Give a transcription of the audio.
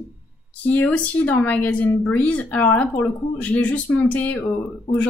Qui est aussi dans le magazine Breeze. Alors là, pour le coup, je l'ai juste monté au